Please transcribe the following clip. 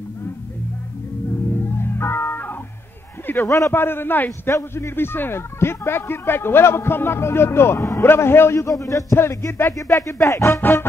You need to run up out of the night. That's what you need to be saying. Get back, get back. Whatever come knocking on your door, whatever hell you go through, just tell it to get back, get back, get back.